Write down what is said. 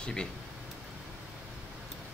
12.